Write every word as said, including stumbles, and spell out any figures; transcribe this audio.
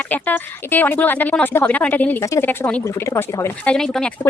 একটা এতে অনেকগুলো গাছ লাগলে কোনো অসুবিধা হবে না, কারণ এটা রেন লিলি গাছ, ঠিক আছে? এটা একসাথে অনেকগুলো ফুটে, এটা কোনো অসুবিধা হবে না। তাই জন্য এই দুটো আমি একসাথে।